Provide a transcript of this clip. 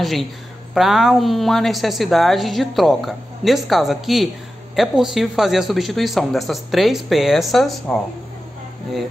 Para uma necessidade de troca. Nesse caso aqui, é possível fazer a substituição dessas três peças, ó.